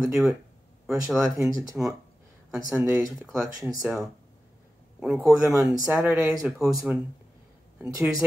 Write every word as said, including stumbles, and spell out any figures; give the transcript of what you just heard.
To do it, rush a lot of things tomorrow on Sundays with the collection, so I'm gonna record them on Saturdays or post them on, on Tuesdays.